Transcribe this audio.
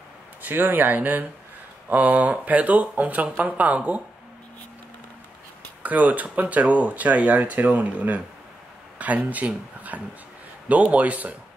지금 이 아이는 배도 엄청 빵빵하고, 그리고 첫 번째로 제가 이 아이를 데려온 이유는 간지입니다. 간지. 너무 멋있어요.